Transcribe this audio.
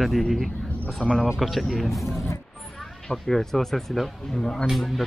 Di Pasar Malam Wakaf Check In. Okay guys, so saya silap ingat.